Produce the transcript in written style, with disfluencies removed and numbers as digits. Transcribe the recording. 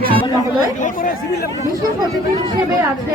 মহোদয়। বিশেষ অতিথি হিসেবে আছে।